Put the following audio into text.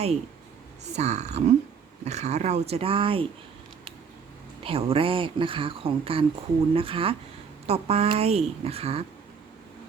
3 นะคะ เราจะได้ แถวแรกนะคะของการคูณนะคะ ต่อไปนะคะ